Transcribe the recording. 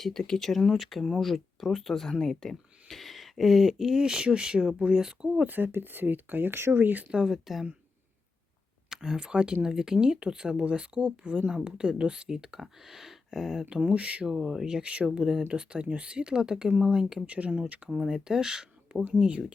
Ці такі череночки можуть просто згнити. І що ще обов'язково, це підсвітка. Якщо ви їх ставите в хаті на вікні, то це обов'язково повинна бути досвідка. Тому що якщо буде недостатньо світла таким маленьким череночкам, вони теж погніють.